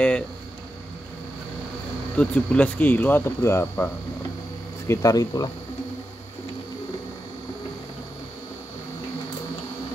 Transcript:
17 kilo atau berapa, sekitar itulah.